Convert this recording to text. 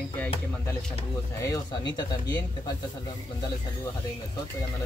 Que hay que mandarle saludos a ellos. A Anita también, te falta mandarle saludos a Deiner Soto, ya no le